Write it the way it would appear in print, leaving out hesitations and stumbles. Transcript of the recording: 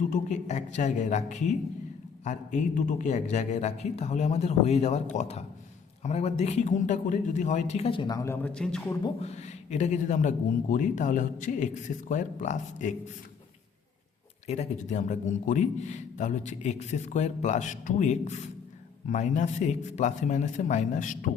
দুটোকে এক জায়গায় রাখি আর এই দুটোকে এক জায়গায় রাখি, তাহলে আমাদের হয়ে যাওয়ার কথা। আমরা একবার দেখি গুণটা করে, যদি হয় ঠিক আছে, না হলে আমরা চেঞ্জ করব। এটাকে যদি আমরা গুণ করি তাহলে হচ্ছে x square plus x. এটাকে যদি আমরা গুণ করি তাহলে হচ্ছে x square plus two x minus x প্লাসে মাইনাসে মাইনাস টু।